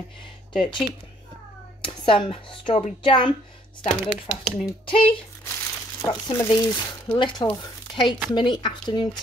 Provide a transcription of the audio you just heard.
Dirt cheap. Some strawberry jam, standard for afternoon tea. Got some of these little cakes, mini afternoon